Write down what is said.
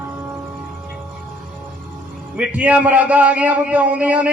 مٹھیاں مراداں آ گئیاں پت، آؤندیاں نیں۔